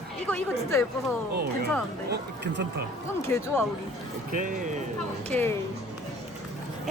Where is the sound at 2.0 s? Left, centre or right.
Right.